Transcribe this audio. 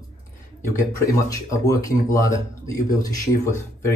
You'll get pretty much a working lather that you'll be able to shave with very